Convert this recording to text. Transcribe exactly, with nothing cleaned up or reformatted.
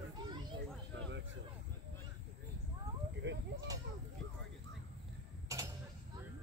Good.